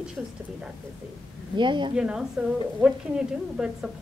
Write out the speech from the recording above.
Choose to be that busy. Yeah. So what can you do but support?